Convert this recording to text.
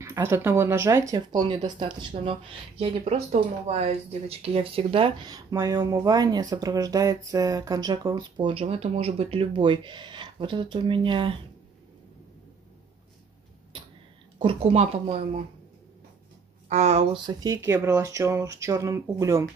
От одного нажатия вполне достаточно, но я не просто умываюсь, девочки, я всегда, мое умывание сопровождается конжаковым спонжем. Это может быть любой. Вот этот у меня куркума, по-моему. А у Софийки я брала с черным углем.